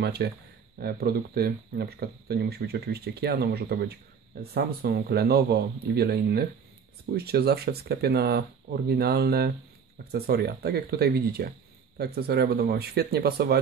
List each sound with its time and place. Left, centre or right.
0.0 s speech: right